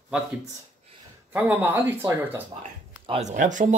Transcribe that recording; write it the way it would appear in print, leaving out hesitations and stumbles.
Was gibt's? Fangen wir mal an, ich zeige euch das mal. Also, ich habe schon mal.